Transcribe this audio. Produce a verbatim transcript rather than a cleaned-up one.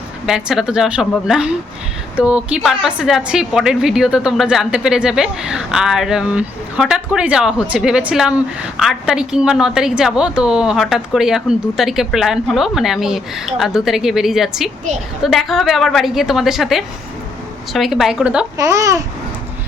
Bag ছাড়া তো যাওয়া সম্ভব না। তো কি পারপাসে যাচ্ছি পরের ভিডিওতে তোমরা জানতে পেরে যাবে। আর হঠাৎ করেই যাওয়া হচ্ছে, ভেবেছিলাম আট তারিখ কিংবা ন তারিখ যাব, তো হঠাৎ করেই এখন দু তারিখে প্ল্যান হলো, মানে আমি দু তারিখে বেরিয়ে যাচ্ছি। তো দেখা হবে আবার বাড়ি গিয়ে তোমাদের সাথে। সবাইকে বাই করে দাও। হ্যাঁ।